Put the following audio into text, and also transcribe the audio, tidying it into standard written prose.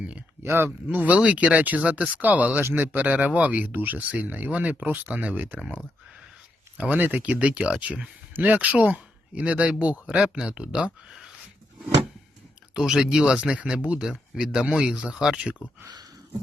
Я, ну, великі речі затискав, але ж не переривав їх дуже сильно, і вони просто не витримали. А вони такі дитячі. Ну, якщо, і не дай Бог, репне тут, да, то вже діла з них не буде, віддамо їх Захарчику.